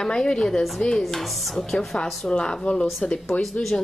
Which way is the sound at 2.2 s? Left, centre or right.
Left.